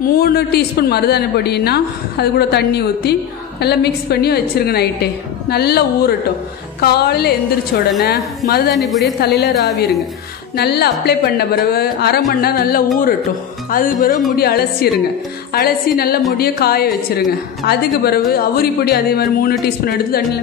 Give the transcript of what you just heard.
3 teaspoon மருதாணி பொடின்னா அது கூட தண்ணி ஊற்றி நல்லா மிக்ஸ் பண்ணி வச்சுருங்க. நைட்டே நல்லா ஊறட்டும். காலையில் எந்திரிச்ச உடனே மருதாணி பொடியை தலையில் ராவிடுங்க. நல்லா அப்ளை பண்ண பிறகு அரை மணி நேரம் நல்லா ஊறட்டும். அதுக்கு பிறகு முடி அலசிடுங்க. அலசி நல்லா முடியை காய வச்சுருங்க. அதுக்கு பிறகு அவுரி பொடி அதே மாதிரி 3 டீஸ்பூன் எடுத்து தண்ணியில்.